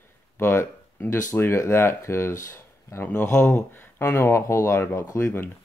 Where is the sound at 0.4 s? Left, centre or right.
Left.